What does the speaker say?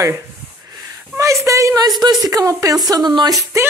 Mas daí nós dois ficamos pensando, nós temos.